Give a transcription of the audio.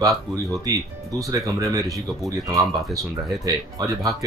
बात पूरी होती दूसरे कमरे में ऋषि कपूर ये तमाम बातें सुन रहे थे और ये भाग के।